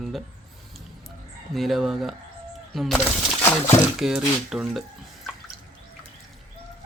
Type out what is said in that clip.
നീലവാക നമ്മുടെ നെറ്റിൽ കയറിയിട്ടുണ്ട്.